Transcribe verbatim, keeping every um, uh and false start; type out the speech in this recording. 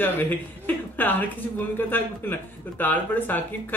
যাবে, আর কিছু ভূমিকা থাকবে না। তো তারপরে সাকিব খান।